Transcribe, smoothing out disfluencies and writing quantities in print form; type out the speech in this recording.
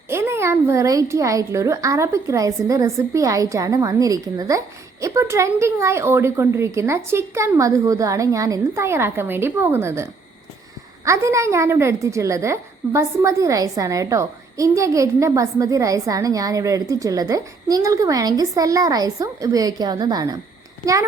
ഇന്ന് ഞാൻ വെറൈറ്റി ആയിട്ടുള്ളൊരു അറബിക് റൈസിന്റെ റെസിപ്പി ആയിട്ടാണ് വന്നിരിക്കുന്നത്. ഇപ്പോൾ ട്രെൻഡിങ് ആയി ഓടിക്കൊണ്ടിരിക്കുന്ന ചിക്കൻ മദ്ഹൂദാണ് ഞാൻ ഇന്ന് തയ്യാറാക്കാൻ വേണ്ടി പോകുന്നത്. അതിനായി ഞാനിവിടെ എടുത്തിട്ടുള്ളത് ബസ്മതി റൈസാണ് കേട്ടോ. ഇന്ത്യ ഗേറ്റിന്റെ ബസ്മതി റൈസാണ് ഞാനിവിടെ എടുത്തിട്ടുള്ളത്. നിങ്ങൾക്ക് വേണമെങ്കിൽ സെല്ല റൈസും ഉപയോഗിക്കാവുന്നതാണ്.